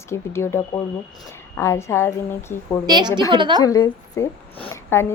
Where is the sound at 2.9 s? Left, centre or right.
Centre.